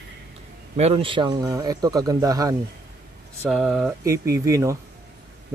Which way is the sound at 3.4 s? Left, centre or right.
Centre.